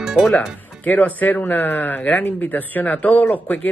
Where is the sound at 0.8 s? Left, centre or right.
Left.